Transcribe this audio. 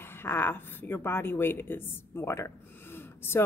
Half your body weight is water. So